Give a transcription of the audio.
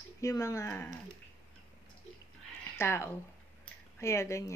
Yung mga tao. Kaya ganyan.